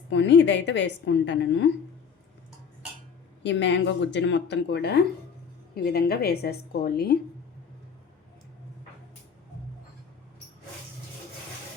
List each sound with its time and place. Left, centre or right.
0.1 s a woman's voice: left
3.4 s a woman's voice: left